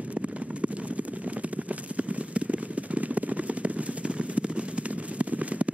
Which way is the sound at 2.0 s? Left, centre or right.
Right.